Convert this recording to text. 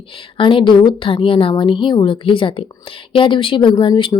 आणि देवोत्थान या नावानेही ओळखली जाते. या दिवशी भगवान विष्णू.